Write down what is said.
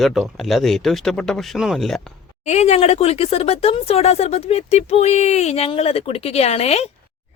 കേട്ടോ, അല്ലാതെ ഏറ്റവും ഇഷ്ടപ്പെട്ട ഭക്ഷണമല്ല. ഞങ്ങളുടെ കുലുക്കി സർബത്തും സോഡാ സർബത്തും എത്തിപ്പോയി. ഞങ്ങളത് കുടിക്കുകയാണേ.